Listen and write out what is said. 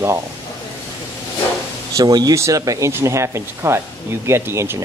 All. So when you set up an inch and a half inch cut, you get the inch and a